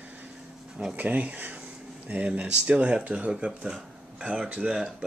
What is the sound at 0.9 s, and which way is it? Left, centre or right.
Speech, right.